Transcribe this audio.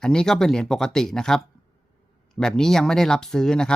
อันนี้ก็เป็นเหรียญปกตินะครับ แบบนี้ยังไม่ได้รับซื้อนะครับ